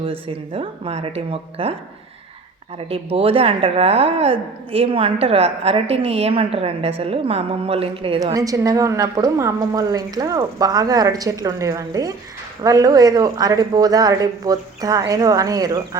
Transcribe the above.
పూసిందో మా అరటి మొక్క. అరటి బోద అంటారా ఏమో అంటారా, అరటిని ఏమంటారండి అసలు? మా అమ్మమ్మ వాళ్ళ ఇంట్లో ఏదో, నేను చిన్నగా ఉన్నప్పుడు మా అమ్మమ్మ వాళ్ళ ఇంట్లో బాగా అరటి చెట్లు ఉండేవండి. వాళ్ళు ఏదో అరటి బోద అరటి బొత్త ఏదో అనేరు.